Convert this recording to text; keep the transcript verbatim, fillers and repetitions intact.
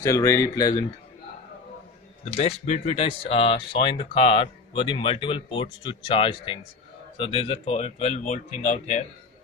Still really pleasant. The best bit which I uh, saw in the car were the multiple ports to charge things. So there's a twelve volt thing out here.